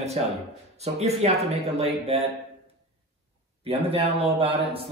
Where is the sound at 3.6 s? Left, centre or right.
Right.